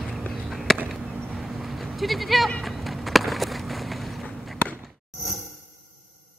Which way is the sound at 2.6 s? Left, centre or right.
Centre.